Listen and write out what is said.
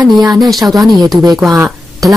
နေရာနဲ့ရှောက်သွားနေတဲ့သူပဲကွာ။ ဒီ